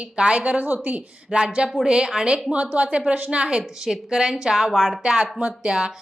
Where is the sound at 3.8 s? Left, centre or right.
Centre.